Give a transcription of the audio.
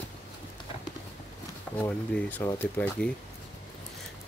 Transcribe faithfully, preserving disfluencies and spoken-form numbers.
Oh, ini di selotip lagi.